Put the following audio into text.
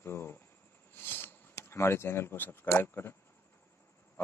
तो हमारे चैनल को सब्सक्राइब करें।